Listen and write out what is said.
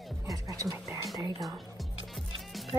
Yeah, scratching right there. There you go.